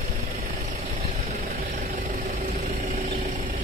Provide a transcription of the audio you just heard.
(no speech)